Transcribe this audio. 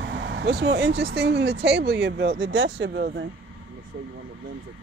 What's more interesting than the table you built, the desk you're building? I'm gonna show you on the limbs.